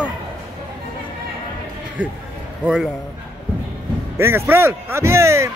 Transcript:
Hola. Venga, Sproul. ¡Ah, bien!